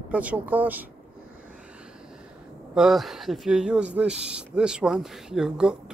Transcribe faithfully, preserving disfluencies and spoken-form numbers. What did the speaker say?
petrol cars. But if you use this, this one, you've got